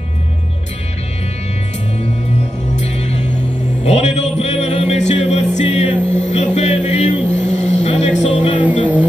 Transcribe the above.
On est donc prêts, mesdames, messieurs. Voici Raphaël Rioux avec son RAM.